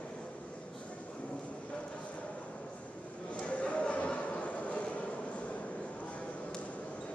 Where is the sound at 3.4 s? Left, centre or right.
Left.